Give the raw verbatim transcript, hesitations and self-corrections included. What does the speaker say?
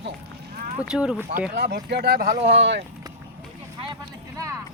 প্রচুর ভুট্টে। পাতলা ভুট্টাটাই ভালো হয়।